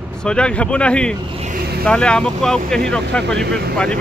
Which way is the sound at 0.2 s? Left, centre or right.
Left.